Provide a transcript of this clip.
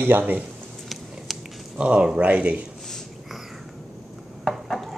Yummy. Alrighty.